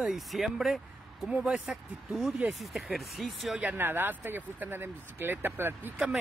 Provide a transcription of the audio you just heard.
De diciembre, ¿cómo va esa actitud? ¿Ya hiciste ejercicio? ¿Ya nadaste? ¿Ya fuiste a andar en bicicleta? Platícame.